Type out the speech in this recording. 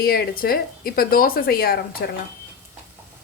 ஆயிடுச்சு. இப்போ தோசை செய்ய ஆரம்பிச்சிடலாம்.